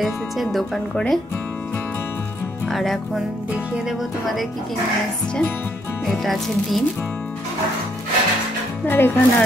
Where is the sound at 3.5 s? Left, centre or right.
Centre.